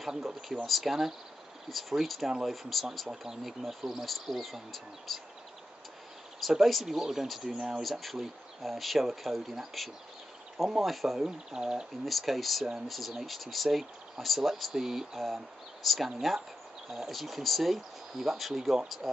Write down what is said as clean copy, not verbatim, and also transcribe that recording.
Haven't got the QR scanner, it's free to download from sites like iNigma for almost all phone types. So basically what we're going to do now is actually show a code in action. On my phone, in this case this is an HTC, I select the scanning app. As you can see, you've actually got